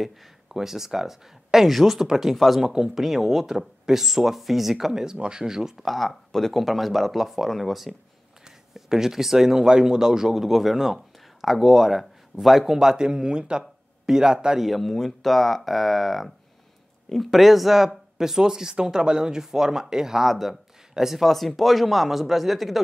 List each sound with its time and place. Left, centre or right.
0.0 s a man's voice: centre
2.6 s a man's voice: centre
5.1 s speech: right
5.4 s a man's voice: centre
5.8 s speech: centre
8.7 s a man's voice: centre
14.6 s a man's voice: centre